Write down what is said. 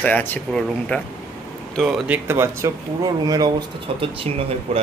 আছে পুরো রুমটা। তো দেখতে পাচ্ছ পুরো রুমের অবস্থা ছতচ্ছিন্ন হয়ে পড়ে।